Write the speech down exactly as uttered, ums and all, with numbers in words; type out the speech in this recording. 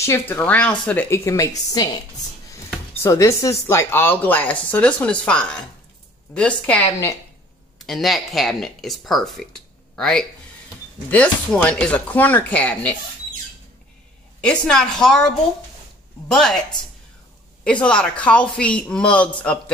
Shift it around so that it can make sense. So this is like all glass. So this one is fine. This cabinet and that cabinet is perfect, right? This one is a corner cabinet. It's not horrible, but it's a lot of coffee mugs up there.